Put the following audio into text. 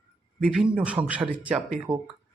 বিভিন্ন সংসারের চাপে হোক।